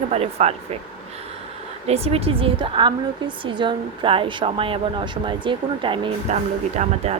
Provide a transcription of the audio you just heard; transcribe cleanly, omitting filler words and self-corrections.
একেবারে পারফেক্ট। রেসিপিটি যেহেতু আমলকির সিজন, প্রায় সময় এবং অসময় যে কোনো টাইমে কিন্তু আমলকিটা আমাদের।